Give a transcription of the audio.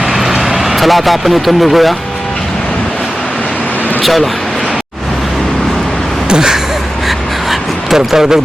चला, आता आपण इथून निघूया. चला. तर परत.